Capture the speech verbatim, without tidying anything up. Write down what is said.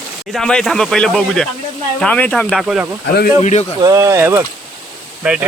हे थांबा, हे थांबा, पहिलं बघू द्या. थांब, हे थांब, दाखव दाखव. अरे, व्हिडिओ का? हे बघ. बॅटरी.